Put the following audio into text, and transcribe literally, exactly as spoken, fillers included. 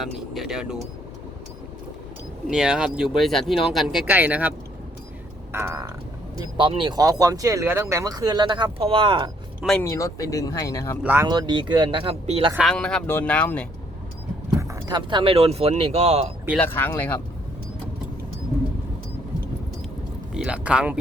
นี่เดี๋ยวเดี๋ยวดู เนี่ยครับอยู่บริษัทพี่น้องกันใกล้ๆนะครับ อ่าพี่ป๊อมนี่ขอความช่วยเหลือตั้งแต่เมื่อคืนแล้วนะครับ เพราะว่าไม่มีรถไปดึงให้นะครับ ล้างรถดีเกินนะครับ ปีละครั้งนะครับ โดนน้ำเนี่ย ถ้าถ้าไม่โดนฝนนี่ก็ปีละครั้งเลยครับ ปีละครั้ง